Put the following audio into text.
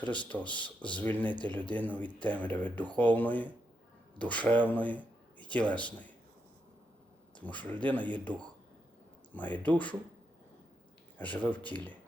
Христос звільнити людину від темряви духовної, душевної і тілесної. Тому що людина є дух, має душу, а живе в тілі.